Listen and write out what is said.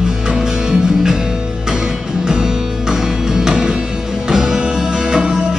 (no speech)